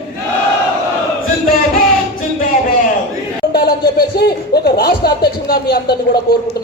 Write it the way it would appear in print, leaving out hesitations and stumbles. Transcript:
జిందాబాద్, జిందాబాద్. ఉండాలని చెప్పేసి ఒక రాష్ట్ర అధ్యక్షంగా మీ అందరినీ కూడా కోరుకుంటున్నాను.